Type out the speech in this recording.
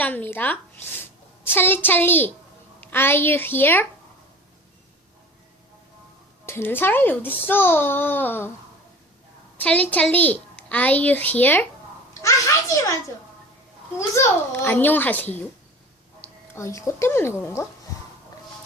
합니다. 찰리 찰리, are you here? 되는 사람이 어딨어? 찰리 찰리, are you here? 아, 하지 마죠. 무서워. 안녕하세요. 아, 이것 때문에 그런가?